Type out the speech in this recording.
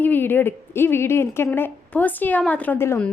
ഈ വീഡിയോ എനിക്കങ്ങനെ പോസ്റ്റ് ചെയ്യാൻ മാത്രം ഇതിലൊന്നും.